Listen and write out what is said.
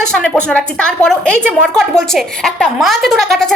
সামনে প্রশ্ন রাখছি। তারপরও এই যে মরকট বলছে একটা মাকে তোরা কাটা।